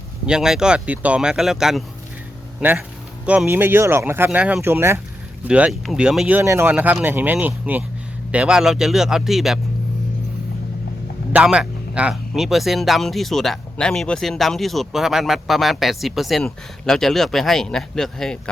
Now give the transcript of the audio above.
ยังไงก็ติดต่อมาก็แล้วกัน นะก็มีไม่เยอะหรอกนะครับนะท่านผู้ชมนะเหลือไม่เยอะแน่นอนนะครับเนี่ยเห็นไหมนี่นี่แต่ว่าเราจะเลือกเอาที่แบบ ดำอ่ะมีเปอร์เซ็นต์ดำที่สุดอ่ะนะมีเปอร์เซ็นต์ดำที่สุดประมาณ 80%เราจะเลือกไปให้นะเลือกให้กับ